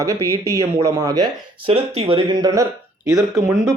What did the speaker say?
Paytm மூலமாக செலுத்தி வருகின்றனர். இதற்கு முன்பு.